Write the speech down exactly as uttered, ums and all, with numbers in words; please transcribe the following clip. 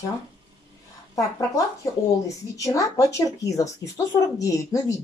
Все. Так, прокладки Always, ветчина по-черкизовски, сто сорок девять. Ну, видно.